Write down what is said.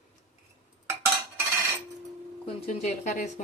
కొంచెం జీలకర్ర వేసుకుందాం.